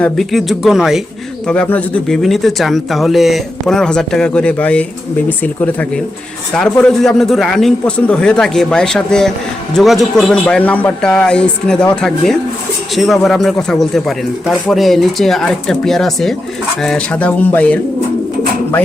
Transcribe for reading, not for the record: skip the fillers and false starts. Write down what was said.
বিক্রির যোগ্য নয়। তবে আপনারা যদি বেবি নিতে চান তাহলে 15,000 টাকা করে ভাই বেবি সেল করে থাকেন। তারপরে যদি আপনাদের রানিং পছন্দ হয়ে থাকে, ভাইয়ের সাথে যোগাযোগ করবেন, ভাইয়ের নাম্বারটা এই স্ক্রিনে দেওয়া থাকবে, সেই ব্যাপারে আপনার কথা বলতে পারেন। তারপরে নিচে আরেকটা পেয়ার আছে সাদা মুম্বাইয়ের। ভাই।